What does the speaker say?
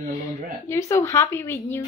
In the laundrette. You're so happy with new